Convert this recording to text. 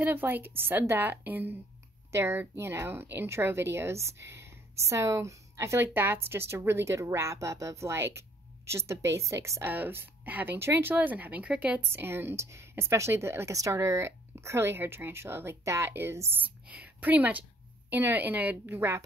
Could have like said that in their, you know, intro videos. So I feel like that's just a really good wrap up of like just the basics of having tarantulas and having crickets, and especially like a starter curly haired tarantula. Like that is pretty much in a wrap.